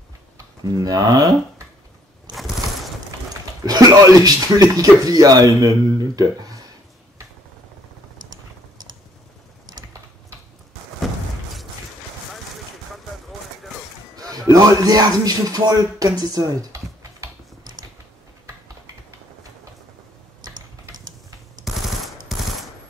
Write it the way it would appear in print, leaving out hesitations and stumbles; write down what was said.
Na? Lol, ich fliege wie eine Nutte. Lol, der hat mich verfolgt, ganze Zeit.